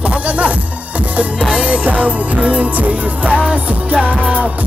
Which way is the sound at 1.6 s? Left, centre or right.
Right.